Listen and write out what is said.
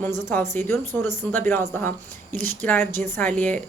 Tavsiye ediyorum. Sonrasında biraz daha ilişkiler cinselliğe